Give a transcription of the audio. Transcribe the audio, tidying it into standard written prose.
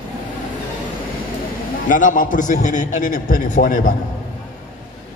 Nana Mamprusi hene ne ne mpanimfoɔ no ba no.